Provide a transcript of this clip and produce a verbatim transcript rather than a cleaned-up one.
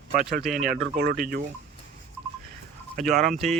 પાછળથી એની udder quality જુઓ. હજુ આરામથી.